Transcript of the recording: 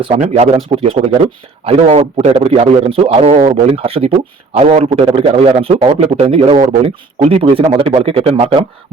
స్వామ్యం 50 runs పూర్తి చేసుకోగలిగారు. ఐదో over పూర్తయ్యేటప్పటికి 57 runs. ఆరో ఓవర్ బౌలింగ్ హర్షదీప్, ఆరో ఓవర్ పూర్తయ్యేటప్పటికి 66 runs. Power play పూర్తయింది. ఏడో ఓవర్ బౌలింగ్ కుల్దీప్ వేసిన మొదటి బాల్కి కెప్టెన్ మార్కరం.